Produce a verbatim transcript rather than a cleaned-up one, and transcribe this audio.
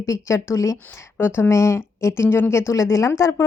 Picture তুলি। প্রথমে এই তিনজনকে তুলে দিলাম, তারপর।